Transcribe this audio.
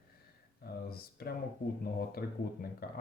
З прямокутного трикутника.